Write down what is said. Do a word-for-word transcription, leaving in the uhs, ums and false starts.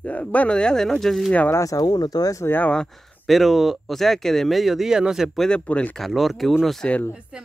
Bueno, ya de noche sí se abraza uno, todo eso ya va. Pero, o sea que de mediodía no se puede por el calor, que uno se... Este.